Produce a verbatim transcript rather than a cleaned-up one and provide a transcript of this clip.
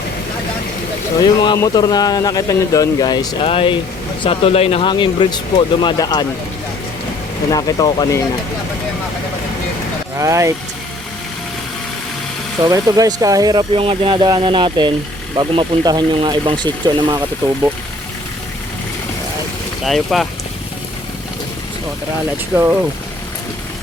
So yung mga motor na nakita nyo doon guys ay sa tulay na hanging bridge po dumadaan. Na nakita ko kanina. Right. So ito guys, kahirap yung uh, dinadaanan natin bago mapuntahan yung uh, ibang sityo ng mga katutubo. Right. Tayo pa. So tara, let's go.